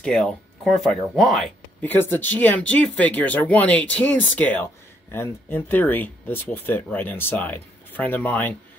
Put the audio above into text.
Scale Cornfighter. Why? Because the GMG figures are 1/18 scale. And in theory, this will fit right inside. A friend of mine